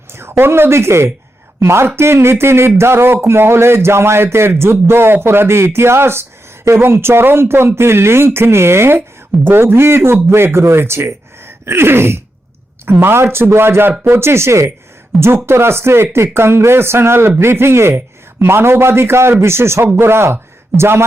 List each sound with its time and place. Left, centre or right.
0.1 s speech: right
15.1 s speech: centre
15.4 s a man's voice: right